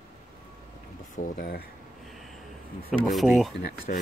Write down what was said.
Number 4 there. Number 4. The next.